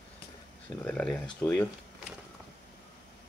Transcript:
Sino del Larian Studios.